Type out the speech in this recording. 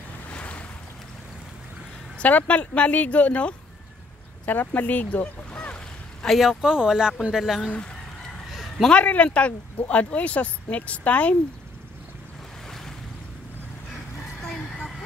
Sarap maligo, no? Sarap maligo. Ayaw ko, wala akong dalang. Mga rilang tagkuan, uy, sa next time. Next time pa.